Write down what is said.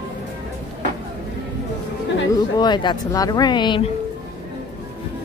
Oh boy, that's a lot of rain.